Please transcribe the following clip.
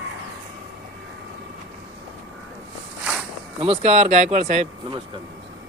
नमस्कार गायकवाड साहेब. नमस्कार.